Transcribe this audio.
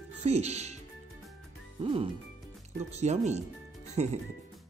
Fish. Looks yummy.